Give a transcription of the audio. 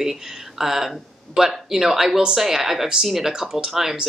But, you know, I will say I've seen it a couple times.